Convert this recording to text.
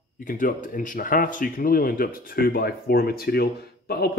You can do up to inch and a half, so you can really only do up to 2x4 material, but I'll put